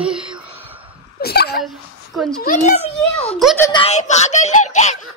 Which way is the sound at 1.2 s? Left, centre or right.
Left.